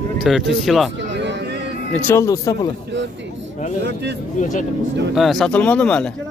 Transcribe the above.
400 kilo. Necha oldu usta puli? Ha, sotilmadimi hali?